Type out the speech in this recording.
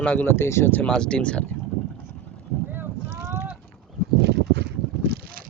ঝর্ণাগুলোতে এসে হচ্ছে মাছ ডিম ছাড়ে।